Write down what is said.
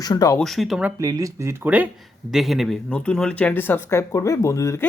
অবশ্যই তোমরা playlist visit করে দেখে নেবে। নতুন হলে চ্যানেলটি সাবস্ক্রাইব করবে, বন্ধুদেরকে।